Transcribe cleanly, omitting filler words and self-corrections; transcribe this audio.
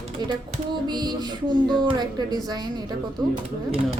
এটা খুবই সুন্দর একটা ডিজাইন। এটা কত? 3।